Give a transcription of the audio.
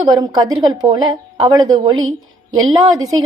வரும் கதிர்கள் போல அவளது ஒளி எல்லா திசைகளிலும்.